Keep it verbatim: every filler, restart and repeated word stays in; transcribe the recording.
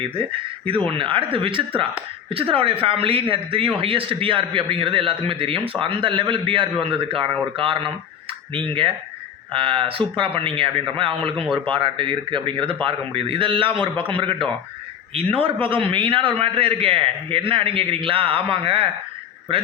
இது இது ஒன்று. அடுத்து விசித்ரா. விசித்ராவுடைய ஃபேமிலி நேற்று தெரியும், ஹையஸ்ட் டிஆர்பி அப்படிங்கிறது எல்லாத்துக்குமே தெரியும். ஸோ அந்த லெவலுக்கு டிஆர்பி வந்ததுக்கான ஒரு காரணம் நீங்கள் சூப்பராக பண்ணீங்க அப்படின்ற மாதிரி அவங்களுக்கும் ஒரு பாராட்டு இருக்குது அப்படிங்கிறது பார்க்க முடியுது. இதெல்லாம் ஒரு பக்கம் இருக்கட்டும், இன்னொரு பக்கம் மெயினான ஒரு மேட்டரே இருக்கே, என்ன அப்படின்னு கேட்குறீங்களா? ஆமாங்க.